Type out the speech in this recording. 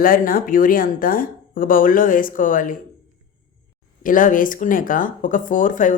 చల్లారిన ప్యూరీ అంతా ఒక బౌల్లో వేసుకోవాలి. ఇలా వేసుకున్నాక ఒక 4-5.